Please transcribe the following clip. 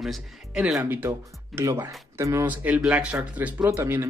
En el ámbito global. Tenemos el Black Shark 3 Pro también en